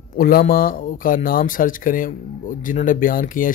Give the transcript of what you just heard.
उलमा का नाम सर्च करें जिन्होंने बयान किए हैं।